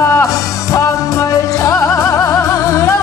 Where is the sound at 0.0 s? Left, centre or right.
Left.